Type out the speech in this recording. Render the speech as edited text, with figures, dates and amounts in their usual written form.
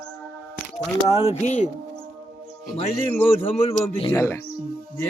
కొన్నాళ్ళకి మళ్ళీ ఇంకో తమ్ముడు పంపించాడు.